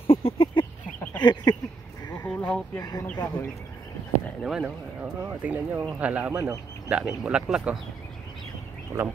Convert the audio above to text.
Nag-hula hoop yung punong kahoy. Ayan naman, oh. Oh, tingnan nyo, halaman, oh. Daming bulaklak, oh. Pulang.